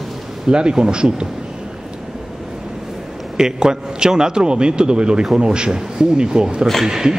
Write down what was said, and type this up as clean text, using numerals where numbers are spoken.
L'ha riconosciuto. E c'è un altro momento dove lo riconosce, unico tra tutti.